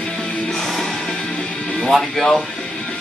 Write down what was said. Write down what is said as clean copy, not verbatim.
You want to go?